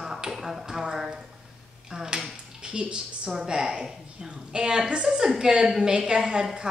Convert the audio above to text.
Of our peach sorbet. Yum. And this is a good make-ahead.